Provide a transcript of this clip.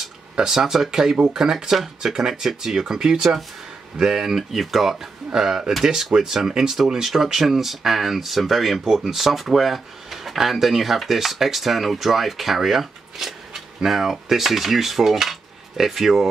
A SATA cable connector to connect it to your computer. Then you've got a disc with some install instructions and some very important software. And then you have this external drive carrier. Now this is useful if you're